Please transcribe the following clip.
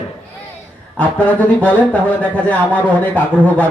আপনারা যদি বলেন তাহলে দেখা যায় আমারও অনেক আগ্রহ।